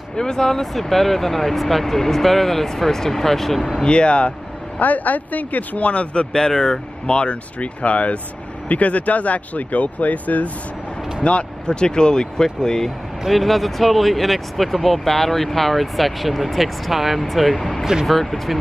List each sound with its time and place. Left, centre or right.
0.1 s speech: left
0.7 s speech: centre
3.8 s speech: left
4.7 s speech: left
5.8 s speech: left
11.2 s speech: left
13.3 s speech: centre